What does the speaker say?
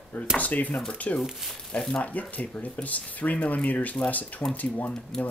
Or stave number 2. I have not yet tapered it, but it's 3 millimeters less at 21 millimeters.